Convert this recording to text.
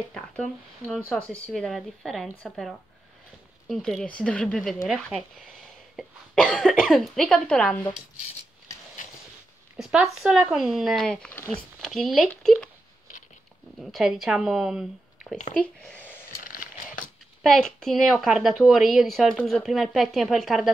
Non so se si vede la differenza, però in teoria si dovrebbe vedere, ok. Ricapitolando, spazzola con gli spilletti, cioè diciamo questi, pettine o cardatore. Io di solito uso prima il pettine e poi il cardatore.